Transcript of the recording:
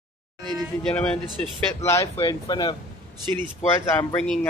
Ladies and gentlemen, this is FitLife. We're in front of City Sports. I'm bringing